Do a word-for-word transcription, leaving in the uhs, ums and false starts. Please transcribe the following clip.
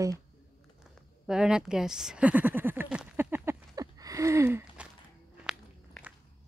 We are not guests.